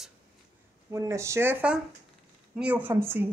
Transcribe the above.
والنشافة 150.